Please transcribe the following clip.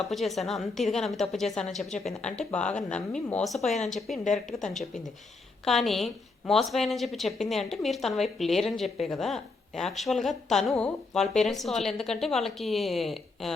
తప్పు చేశాను, అంత ఇదిగా నమ్మి తప్పు చేశానని చెప్పి చెప్పింది. అంటే బాగా నమ్మి మోసపోయానని చెప్పి ఇండైరెక్ట్గా తను చెప్పింది. కానీ మోసపోయానని చెప్పి చెప్పింది అంటే మీరు తన వైపు లేరని చెప్పే కదా. యాక్చువల్గా తను వాళ్ళ పేరెంట్స్ వాళ్ళు, ఎందుకంటే వాళ్ళకి.